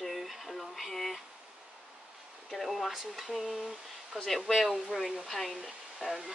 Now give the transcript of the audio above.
Do along here, get it all nice and clean, because it will ruin your paint.